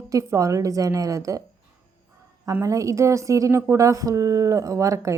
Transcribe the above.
ಪೂರ್ತಿ floral design ಇರೋದು. ಆಮೇಲೆ ಇದು ಸೀರೆನೂ ಕೂಡ ಫುಲ್ ವರ್ಕ್.